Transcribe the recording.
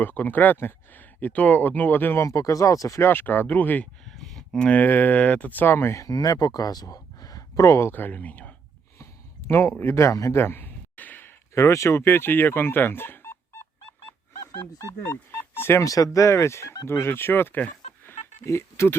Конкретних. І то один вам показав, це фляжка, а другий этот самий не показував. Проволока алюмінієва. Ну, йдемо, йдемо. Коротше, у Петі є контент. 79. 79, дуже чітко. І тут.